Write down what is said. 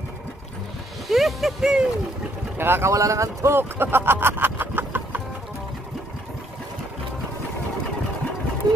Nakakawala ng antok.